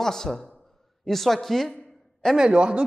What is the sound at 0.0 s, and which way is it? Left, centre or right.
A man's voice, centre.